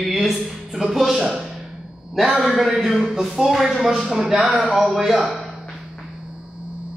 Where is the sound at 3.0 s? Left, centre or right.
Centre.